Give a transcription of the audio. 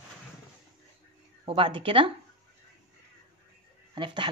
وبعد كده هنفتح.